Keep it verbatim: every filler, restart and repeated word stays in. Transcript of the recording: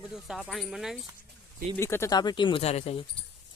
બધું ચા પાણી બનાવીશ. એ બી કરતા તો આપણી ટીમ વધારે છે અહીંયા.